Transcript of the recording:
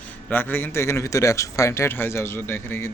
রাখলে কিন্তু এখানে ভিতরে 100 ফারেনহাইট হয়, যার জন্য এখানে কিন্তু।